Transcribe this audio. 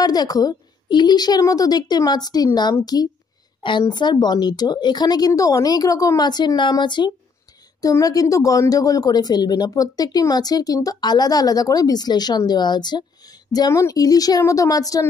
আর দেখো, ইলিশের মতো দেখতে মাছটির নাম কি? Answer bonito. এখানে কিন্তু অনেক রকম মাছের নাম আছে, তোমরা কিন্তু গন্ডগোল করে ফেলবে না, প্রত্যেকটি মাছের কিন্তু আলাদা আলাদা করে বিশ্লেষণ দেওয়া আছে। যেমন ইলিশের মতো মাছটার